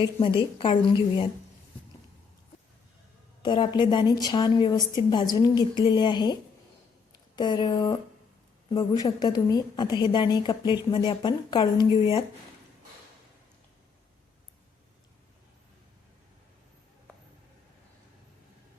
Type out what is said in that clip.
प्लेटमध्ये काढून घेऊयात. तर आपले दाणे छान व्यवस्थित भाजून घेतलेले आहे. तर बघू शकता तुम्ही, आता हे दाणे एका प्लेटमध्ये आपण काढून घेऊयात.